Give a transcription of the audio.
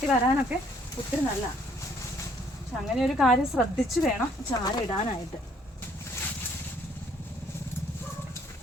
വരാനൊക്കെ ഒത്തിരി നല്ല. പക്ഷെ അങ്ങനെ ഒരു കാര്യം ശ്രദ്ധിച്ച് വേണം ചാരം ഇടാനായിട്ട്.